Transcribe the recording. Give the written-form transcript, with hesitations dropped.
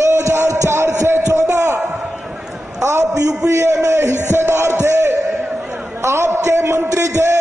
2004 से 14 आप यूपीए में हिस्सेदार थे, आपके मंत्री थे।